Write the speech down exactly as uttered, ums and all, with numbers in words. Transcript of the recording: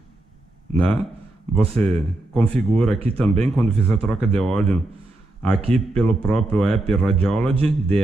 Né? Você configura aqui também quando fizer troca de óleo aqui pelo próprio app Radiology.